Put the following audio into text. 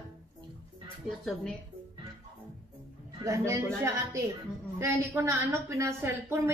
YouTube ni. Ganyan siya, ate. Kaya hindi ko na ano, pina-cellphone.